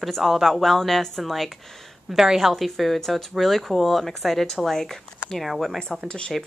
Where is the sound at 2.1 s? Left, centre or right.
Centre.